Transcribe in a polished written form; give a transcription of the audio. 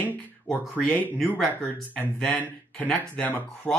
Link or create new records and then connect them across.